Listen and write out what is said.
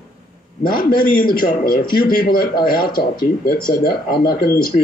Not many in the Trump. There are a few people that I have talked to that said that. I'm not going to dispute.